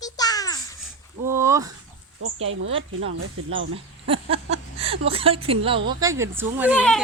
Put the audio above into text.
โอ้ ตกใจเหมือดพี่น้องเลยขึ้นเล่าไหม บ่เคยขึ้นเล่าบ่เคยขึ้นสูงมานี่.